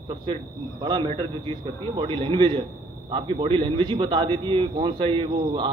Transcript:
सबसे बड़ा मैटर जो चीज़ करती है बॉडी लैंग्वेज है। आपकी बॉडी लैंग्वेज ही बता देती है कौन सा ये वो।